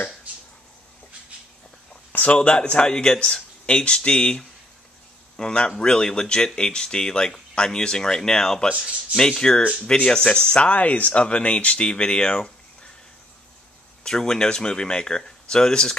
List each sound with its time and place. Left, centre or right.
0.3 s a sound: right
2.1 s speech: left
14.0 s speech: centre